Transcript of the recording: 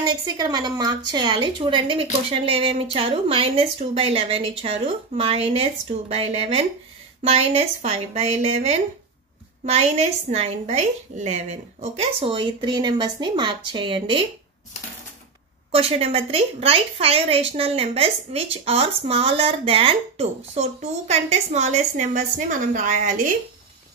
Next ఇక్కడ మనం mark చేయాలి. చూడండి, మీ క్వశ్చన్లో ఏమేమి ఇచ్చారు? -2/11 ఇచ్చారు, -2/11, -5/11, -9/11. Okay, so ఈ త్రీ నెంబర్స్ని మార్క్ చేయండి. Question number 3, write 5 rational numbers which are smaller than 2. So 2 కంటే స్మాలెస్ట్ నెంబర్స్ని మనం రాయాలి.